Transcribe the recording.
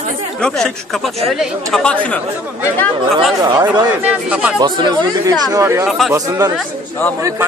Yok çek şu, kapat şunu. Kapat şunu. Neden Hayır. Kapat. Basın özgürlüğü diye bir şey var ya. Kapat. Basından. Tamam.